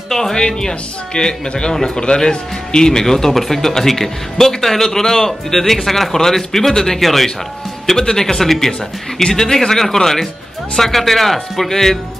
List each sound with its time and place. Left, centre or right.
0.1 s speech: centre
0.4 s speech: left
7.0 s speech: centre
7.8 s speech: centre